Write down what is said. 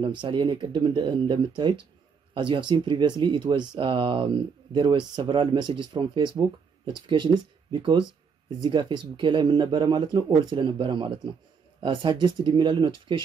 ለምሳሌ እኔ ቅድም እንደምታዩት፣ as you have seen previously, there was several messages from Facebook notifications because እዚህ ጋር ፌስቡክ ላይ ምን ነበረ ማለት ነው? All ስለነበረ ማለት ነው። Suggested የሚላል notification።